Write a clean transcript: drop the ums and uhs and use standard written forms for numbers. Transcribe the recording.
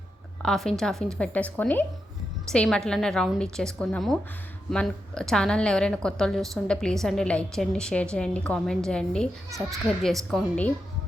Half inch half inch పెట్టేసుకొని same అట్లనే round ఇచ్చేసుకుందాము. మన ఛానల్ని ఎవరైనా కొత్త వాళ్ళు చూస్తుంటే ప్లీజ్ అండి, లైక్ చేయండి, షేర్ చేయండి, కామెంట్ చేయండి, సబ్స్క్రైబ్ చేసుకోండి.